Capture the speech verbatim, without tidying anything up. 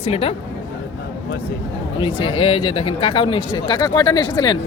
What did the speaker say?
ছিল এটা? রয়েছে। এই যে দেখেন, কাকাও নিয়ে এসছে। কাকা, কয়টা নিয়ে এসেছিলেন?